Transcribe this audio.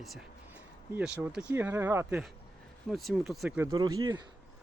Є ще отакі агрегати. Ну, ці мотоцикли дорогі.